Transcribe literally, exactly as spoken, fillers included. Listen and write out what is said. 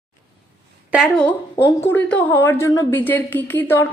তেরো, অঙ্কুরিত হওয়ার জন্য বীজের কি কি দরকার?